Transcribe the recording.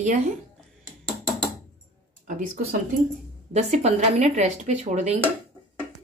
लिया है। अब इसको समथिंग 10 से 15 मिनट रेस्ट पे छोड़ देंगे।